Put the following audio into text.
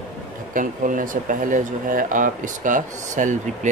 ढक्कन खोलने से पहले जो है आप इसका सेल रिप्लेस।